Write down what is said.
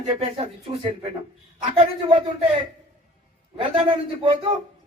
చెప్పేసి అది చూసి వెళ్ళిపోయినాం. అక్కడి నుంచి పోతుంటే వెల్దండ నుంచి పోతూ